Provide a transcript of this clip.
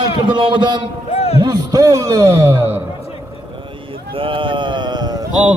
Kirdi nomidan $100.